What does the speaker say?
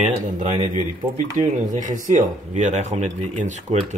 Ja, dan draai net weer die poppie toe en dan is hy geseël. Weer reg om net weer een skoot te